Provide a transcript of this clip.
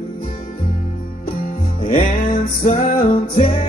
And someday.